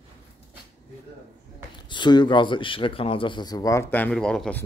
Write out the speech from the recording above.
Suyu, qazı, işığı, kanalizasiyası var, dəmir varotasında.